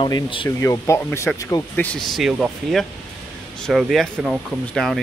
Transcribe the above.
Into your bottom receptacle. This is sealed off here, so the ethanol comes down.